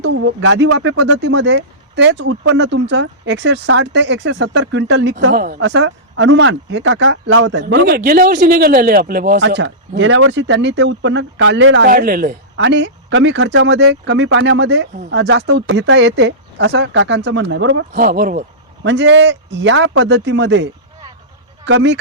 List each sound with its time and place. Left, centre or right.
0.0 s speech: right
5.3 s speech: right
9.4 s speech: right
11.9 s speech: right
12.6 s speech: right
17.9 s speech: right
18.8 s speech: right